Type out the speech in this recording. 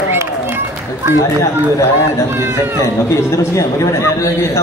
Okey, thank you dah dah punya second. Okey, seterusnya bagaimana? Ada lagi.